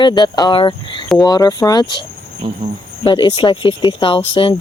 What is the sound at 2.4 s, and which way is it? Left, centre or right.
Speech, right.